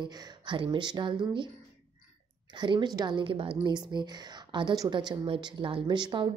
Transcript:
हरी मिर्च डाल दूँगी। हरी मिर्च डालने के बाद मैं इसमें आधा छोटा चम्मच लाल मिर्च पाउडर।